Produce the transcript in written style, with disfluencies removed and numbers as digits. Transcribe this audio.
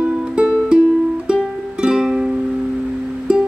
(no speech)